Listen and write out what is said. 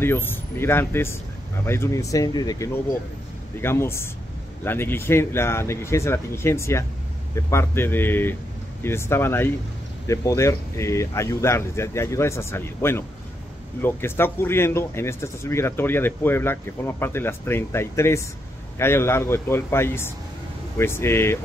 Varios migrantes a raíz de un incendio y de que no hubo, digamos, la negligencia, la tingencia de parte de quienes estaban ahí de poder ayudarles, de ayudarles a salir. Bueno, lo que está ocurriendo en esta estación migratoria de Puebla, que forma parte de las 33 que hay a lo largo de todo el país, pues.